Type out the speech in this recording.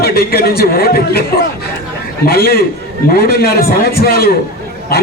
ఇక్కడి నుంచి ఓటు మళ్ళీ 3.5 సంవత్సరాలు.